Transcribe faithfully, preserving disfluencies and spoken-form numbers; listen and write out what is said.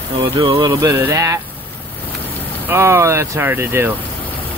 So we'll do a little bit of that. Oh, that's hard to do.